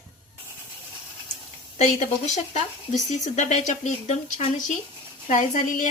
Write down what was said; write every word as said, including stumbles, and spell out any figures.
तर इथं बघू शकता, दुसरी सुद्धा बॅच आपली एकदम छान अशी फ्राय झालेली आहे.